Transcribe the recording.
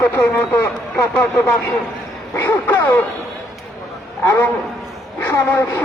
এই মুহূর্তে কাতারবাসী এবং সময়।